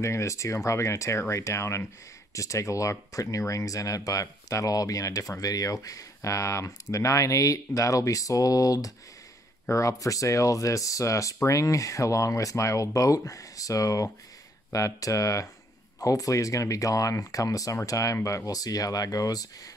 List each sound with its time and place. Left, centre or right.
0.0 s speech: left